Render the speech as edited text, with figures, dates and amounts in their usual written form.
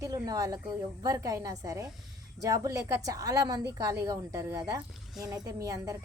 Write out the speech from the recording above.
ఉన్న వాళ్ళకు ఎవరికైనా సరే జాబులు లేక చాలామంది ఖాళీగా ఉంటారు కదా. నేనైతే మీ అందరికీ.